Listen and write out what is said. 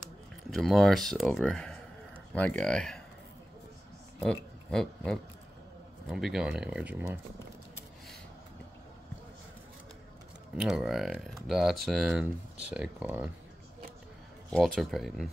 Jamar Silver, my guy. Up, up, up. Don't be going anywhere, Jamar. All right. Dotson, Saquon, Walter Payton.